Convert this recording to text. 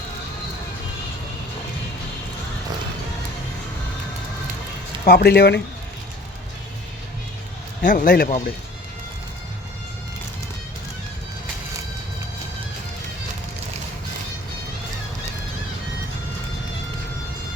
પાપડી લેવાની? હે, લઈ લે પાપડી.